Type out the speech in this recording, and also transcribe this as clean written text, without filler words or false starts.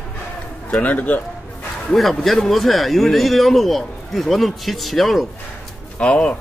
整了这个，为啥不点这么多菜？因为这一个羊头啊，据说能剔7两肉。哦。